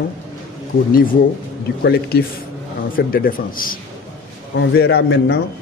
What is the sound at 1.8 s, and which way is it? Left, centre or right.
A man's voice, left.